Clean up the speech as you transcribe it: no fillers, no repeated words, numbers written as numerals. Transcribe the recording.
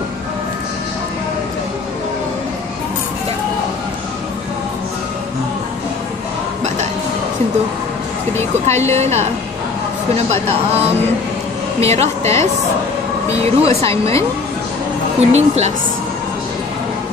Nampak tak? Macam tu. So dia ikut colour lah. So nampak tak? Merah test, biru assignment, kuning kelas.